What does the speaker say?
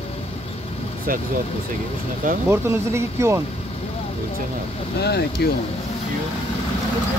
8 ot bo'lsa kerak, shunaqami? Bortini uzunligi 210. O'lchamabdi. Ha, 210.